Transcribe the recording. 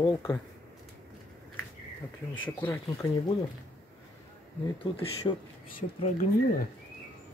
Волка. Так, я уж аккуратненько не буду. Ну и тут еще все прогнило.